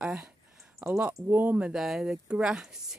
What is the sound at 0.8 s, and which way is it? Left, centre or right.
Speech, centre.